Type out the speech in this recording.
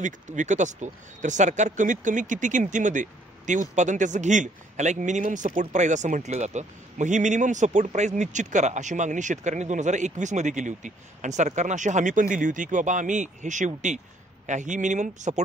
विकत असतो, तर सरकार कमीत कमी किती किमतीमध्ये ते उत्पादन त्याचं घेईल, ह्याला एक minimum support price असं म्हटलं जातं. मग ही minimum support price निश्चित करा अशी मागणी शेतकऱ्यांनी 2021मध्ये केली होती आणि सरकारनं अशी हमी पण दिली होती की बाबा आम्ही हे शेवटी ही मिनिमम सपोर्ट.